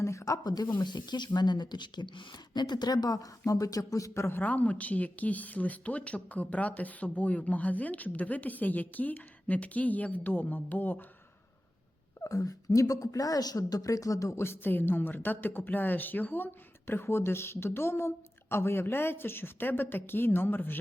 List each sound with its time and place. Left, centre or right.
0.0 s a sound: left
1.1 s speech: left
2.8 s speech: left
4.3 s speech: left
12.2 s speech: left
14.4 s a woman's voice: left